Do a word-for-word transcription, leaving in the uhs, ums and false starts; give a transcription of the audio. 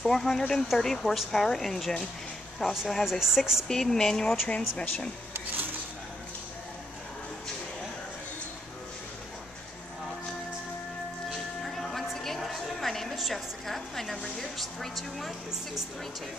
four hundred thirty horsepower engine. It also has a six-speed manual transmission. All right, once again, Catherine, my name is Jessica. My number here is three two one, six three two,